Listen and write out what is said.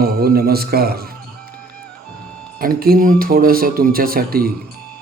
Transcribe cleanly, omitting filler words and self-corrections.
हो, नमस्कार. आणखीन थोडंसं तुमच्यासाठी.